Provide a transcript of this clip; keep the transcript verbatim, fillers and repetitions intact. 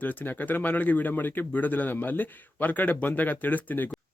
ತಿಳಿಸ್ತೀನಿ. ಯಾಕಂದ್ರೆ ಮನೆಯೊಳಗೆ ವಿಡಿಯೋ ಮಾಡೋಕ್ಕೆ ಬಿಡೋದಿಲ್ಲ ನಮ್ಮಲ್ಲಿ. ಹೊರಗಡೆ ಬಂದಾಗ ತಿಳಿಸ್ತೀನಿ.